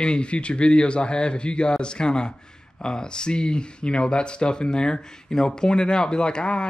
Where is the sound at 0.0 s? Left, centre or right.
Left.